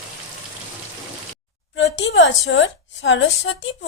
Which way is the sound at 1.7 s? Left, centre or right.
Left.